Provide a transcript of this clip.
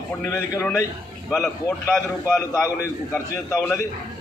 నివేదికలు ఉన్నాయి. వాళ్ళ కోట్లాది రూపాయలు తాగునీరుకు ఖర్చు చేస్తూ ఉన్నది.